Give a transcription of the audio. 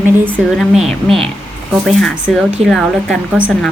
ไม่ได้ซื้อนะแม่ แม่ก็ไปหาซื้อเอาที่ลาวแล้วกันก็สนับ